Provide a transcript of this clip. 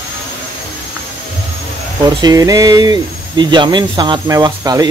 Kursi ini dijamin sangat mewah sekali.